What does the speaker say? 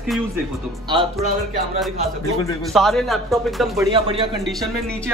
Use देखो तुम, आप थोड़ा अगर कैमरा दिखा सको। बिल्कुल, बिल्कुल। सारे लैपटॉप एकदम बढ़िया बढ़िया कंडीशन में। नीचे।